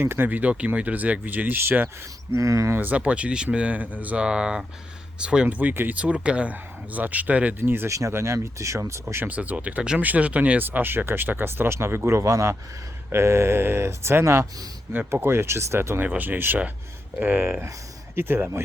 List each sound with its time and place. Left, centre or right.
0.0 s speech: right
0.3 s speech: right
2.3 s speech: right
2.7 s speech: right
4.2 s speech: centre
5.5 s speech: right
6.0 s speech: centre
7.9 s speech: right
9.2 s speech: right
10.7 s speech: right
16.0 s speech: right